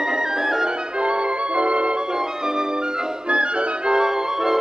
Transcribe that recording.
(no speech)